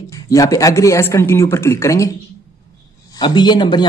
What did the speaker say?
यहाँ पे agree as continue पर क्लिक करेंगे। अभी ये नंबर यहाँ।